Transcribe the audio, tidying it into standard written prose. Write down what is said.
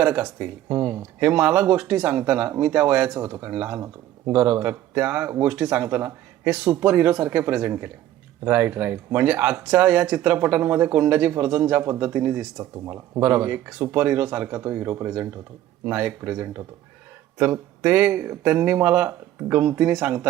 असतील. हे मला गोष्टी सांगताना, मी त्या वयाचं होतो कारण लहान होतो. तर त्या गोष्टी सांगताना हे सुपर हिरो सारखे प्रेझेंट केले. राईट राईट म्हणजे आजच्या या चित्रपटांमध्ये कोंडाजी फर्जंद ज्या पद्धतीने दिसतात तुम्हाला, एक सुपर हिरो सारखा तो हिरो प्रेझेंट होतो, नायक प्रेझेंट होतो. तर ते त्यांनी मला गमतीने सांगताना.